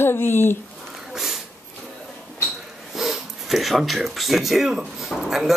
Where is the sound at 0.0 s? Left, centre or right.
Left.